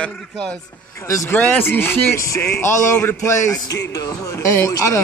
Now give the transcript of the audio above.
Because there's grass and shit all over the place, and I done.